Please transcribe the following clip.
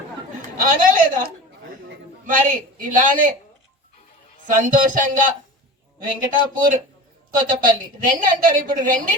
అవునా లేదా? మరి ఇలానే సంతోషంగా వెంకటాపూర్, కొత్తపల్లి రెండు అంటారు. ఇప్పుడు.